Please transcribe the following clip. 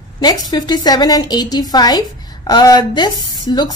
Next, 57 and 85. This looks